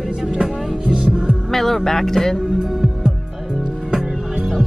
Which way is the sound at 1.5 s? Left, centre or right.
Centre.